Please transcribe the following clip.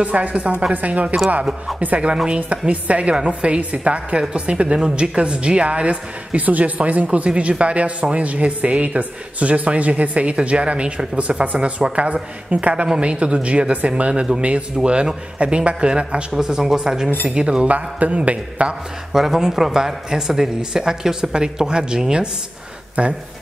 Sociais que estão aparecendo aqui do lado. Me segue lá no Insta, me segue lá no Face, tá? Que eu tô sempre dando dicas diárias e sugestões, inclusive de variações de receitas, sugestões de receita diariamente para que você faça na sua casa, em cada momento do dia, da semana, do mês, do ano. É bem bacana, acho que vocês vão gostar de me seguir lá também, tá? Agora vamos provar essa delícia. Aqui eu separei torradinhas, né?